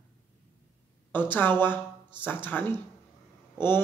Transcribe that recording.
Ọ̀tá wa, Sátánì, òun.